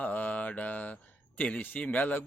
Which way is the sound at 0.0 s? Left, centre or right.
Left.